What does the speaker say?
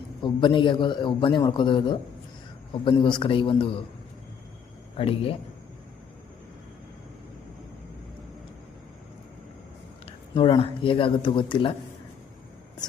ಒಬ್ಬನಿಗೆ ಒಬ್ಬನೇ ಮಾಡ್ಕೋದು, ಒಬ್ಬನಿಗೋಸ್ಕರ ಈ ಒಂದು ಅಡಿಗೆ. ನೋಡೋಣ ಹೇಗಾಗುತ್ತೋ ಗೊತ್ತಿಲ್ಲ.